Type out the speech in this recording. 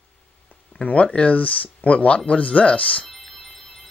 And what is this?